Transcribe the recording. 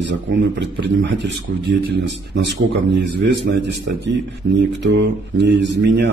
Незаконную предпринимательскую деятельность. Насколько мне известно, эти статьи никто не изменял.